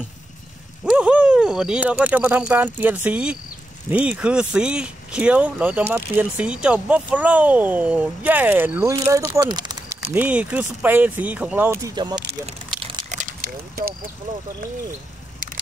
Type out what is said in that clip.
วู้ฮู้วันนี้เราก็จะมาทำการเปลี่ยนสี นี่คือสีเขียว เราจะมาเปลี่ยนสีเจ้าบัฟฟาโล เย่ลุยเลยทุกคน นี่คือสเปรย์สีของเราที่จะมาเปลี่ยน ผมเจ้าบัฟฟาโลตัวนี้